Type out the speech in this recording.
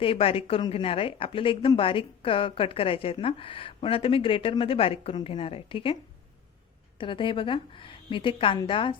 ते बारीक करून घेणार आहे. आपल्याला एकदम बारीक कट करायचे आहेत ना, म्हणून आता मी ग्रेटरमध्ये बारीक करून घेणार आहे. ठीक आहे. तर आता हे बघा, मी इथे कांदा,